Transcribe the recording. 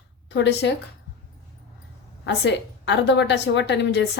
थोडेसे असे अर्धवट असे वाटाणे म्हणजे.